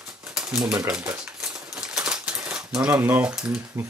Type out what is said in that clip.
Munankankas. No, no, no.